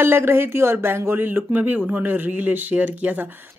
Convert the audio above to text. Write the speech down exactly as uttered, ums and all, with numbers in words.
लग रही थी और बंगाली लुक में भी उन्होंने रील शेयर किया था।